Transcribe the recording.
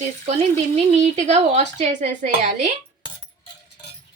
తీసుకొని దీన్ని నీట్గా వాష్ చేసేసేయాలి.